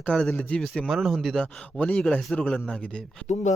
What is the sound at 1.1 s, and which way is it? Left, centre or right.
Speech, centre.